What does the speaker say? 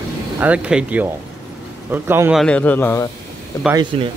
还是开掉，我刚刚了头啷个，不好意思呢。